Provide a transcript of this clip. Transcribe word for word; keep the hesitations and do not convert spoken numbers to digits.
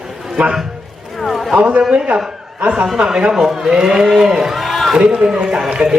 มา เอามาเซ็นมือให้กับอาสาสมัครเลยครับผมนี่ วันนี้ก็เป็นบรรยากาศแบบกันเอง